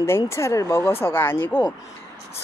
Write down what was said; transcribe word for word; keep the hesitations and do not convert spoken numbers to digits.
냉차를 먹어서가 아니고.